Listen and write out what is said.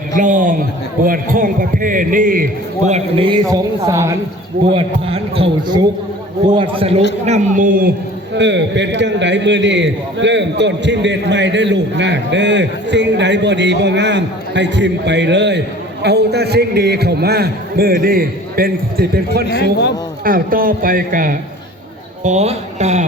นอง บวชครองประเพณี บวชหนีสงสาร บวชผลาญข้าวสุก บวชสนุกนำหมู่ เป็นจั่งใดมื้อนี้ เริ่มต้นชีวิตใหม่เด้อลูกนาคเด้อ สิ่งใดบ่ดีบ่งาม ให้ถิ่มไปเลย เอาแต่สิ่งดีเข้ามา มื้อนี้สิเป็นคนสุข อ้าว ต่อไปกะขอกล่า